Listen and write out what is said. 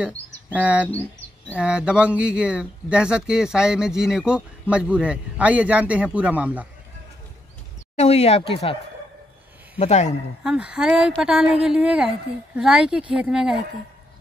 दबंगी के दहशत के साये में जीने को मजबूर है। आइए जानते हैं पूरा मामला। क्या हुई है आपके साथ, बताएं इनको। हम हरियाली पटाने के लिए गए थे, राई के खेत में गए थे।